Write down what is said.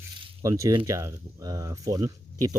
ความชื้นจากฝนที่ตก